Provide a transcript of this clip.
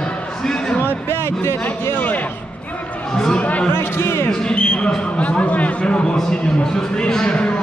Ну опять ты это делаешь. Рахим! Красному, за ковер был синему. Все, встреча.